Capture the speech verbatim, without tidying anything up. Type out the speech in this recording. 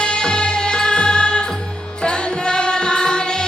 चंदनाने.